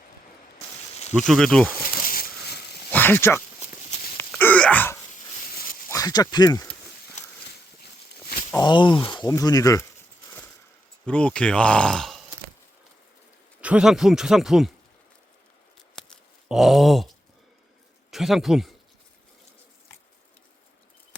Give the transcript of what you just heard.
요쪽에도 활짝, 으아! 활짝 핀, 어우, 엄순이들. 요렇게, 아, 최상품, 최상품. 최상품.